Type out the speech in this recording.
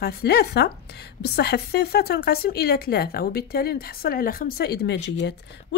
3، بصح الثالثة تنقسم إلى 3، وبالتالي نتحصل على 5 إدماجيات.